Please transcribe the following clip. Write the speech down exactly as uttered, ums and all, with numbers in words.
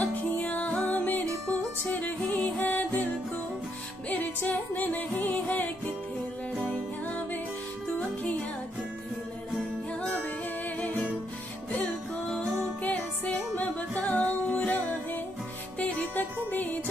अखियां मेरी पूछ रही है, दिल को मेरे चैन नहीं है, किथे लड़ाइयां वे तू अखियां किथे लड़ाइयां वे। दिल को कैसे मैं बताऊं राहें तेरी तकदी।